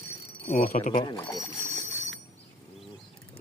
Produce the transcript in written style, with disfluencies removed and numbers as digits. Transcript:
โอ้ สตะเกาะ